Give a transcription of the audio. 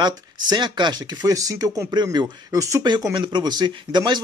Sem a caixa, que foi assim que eu comprei o meu. Eu super recomendo para você, ainda mais.